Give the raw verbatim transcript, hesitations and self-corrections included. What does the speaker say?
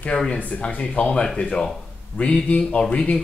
Experience, 당신이 경험할 때죠. Reading a reading.